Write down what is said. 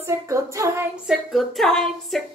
Circle time, circle time, circle.